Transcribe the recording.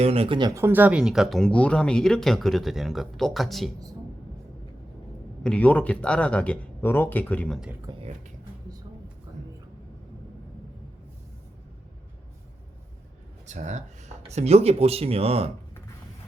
경우는 그냥 손잡이니까 동그라미 이렇게 그려도 되는 거예요. 똑같이. 그리고 요렇게 따라가게 요렇게 그리면 될 거예요. 이렇게. 여기서 약간 위로. 자, 선생님 여기 보시면.